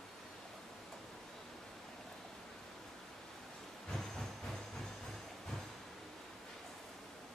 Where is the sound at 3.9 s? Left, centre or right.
Centre.